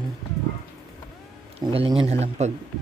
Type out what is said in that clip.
Tanggalin nyo na lang pag